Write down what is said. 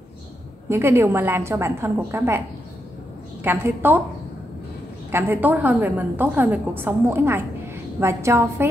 Những cái điều mà làm cho bản thân của các bạn cảm thấy tốt, cảm thấy tốt hơn về mình, tốt hơn về cuộc sống mỗi ngày, và cho phép.